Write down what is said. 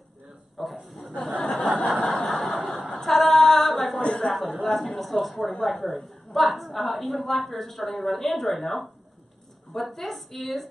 Yes. Okay. Ta-da! My point exactly. The last people still supporting BlackBerry. But even BlackBerries are starting to run Android now. But this is